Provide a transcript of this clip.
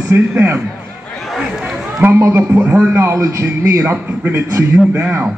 In them. My mother put her knowledge in me, and I'm giving it to you now.